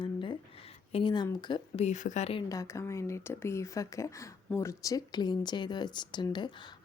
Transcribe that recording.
ഇനി നമുക്ക് ബീഫ് കറി ഉണ്ടാക്കാൻ വേണ്ടിയിട്ട് ബീഫൊക്കെ മുറിച്ച് ക്ലീൻ ചെയ്ത് വെച്ചിട്ടുണ്ട്.